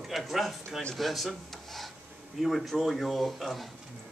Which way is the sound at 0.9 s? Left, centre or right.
Centre.